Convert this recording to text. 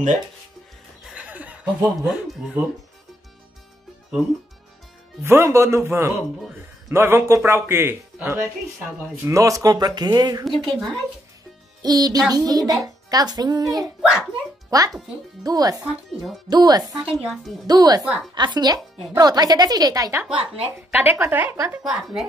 Né? Vamos. Vamos ou não vamos? Vamos, bora. Nós vamos comprar o quê? Agora quem sabe aí. Nós compra queijo. E o que mais? E bebida, calcinha. É, quatro, né? Quatro? Sim. Duas. Quatro melhor. Duas. Quatro é melhor assim. Duas. Quatro. Assim é? É, pronto, vai ser desse jeito aí, tá? Quatro, né? Cadê quanto é? Quanto? Quatro, né?